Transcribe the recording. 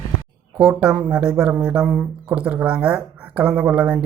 கூட்டம் நடைபெறும் இடம் கொடுத்துருக்குறாங்க. கலந்து கொள்ள வேண்டிய.